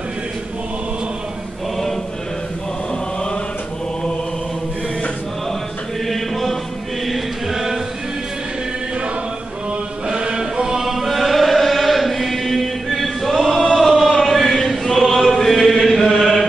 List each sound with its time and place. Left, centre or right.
6.0 s chant: centre
7.5 s chant: centre
10.1 s chant: right
10.5 s music: centre
10.9 s chant: centre
14.0 s chant: centre
14.7 s choir: centre
15.9 s chant: centre